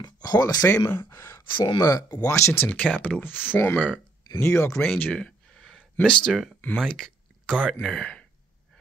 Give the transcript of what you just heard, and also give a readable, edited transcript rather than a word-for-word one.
Hall of Famer, former Washington Capital, former New York Ranger, Mr. Mike Gartner.